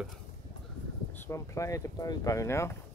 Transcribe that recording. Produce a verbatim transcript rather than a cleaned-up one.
So I'm Playa de Bobo now.